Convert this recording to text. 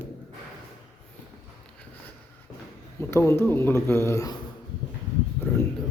மொத்தம் வந்து உங்களுக்கு 2.